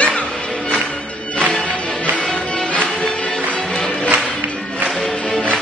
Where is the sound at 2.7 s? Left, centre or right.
Left.